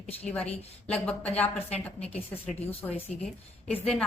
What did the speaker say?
پچھلی واری لگ بھگ 50% اپنے کیسز ریڈیوس ہوئے سیگے۔ اس دے